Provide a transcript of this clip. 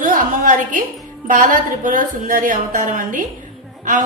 అమ్మవారికి బాలా త్రిపుర సుందరి అవతారం అండి.